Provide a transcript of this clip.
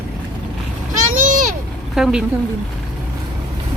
ฮานี่ เครื่องบินเครื่องบิน